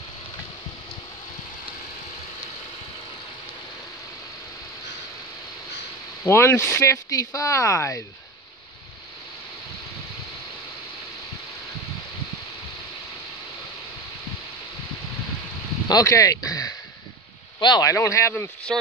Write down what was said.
155. Okay. Well, I don't have them sort.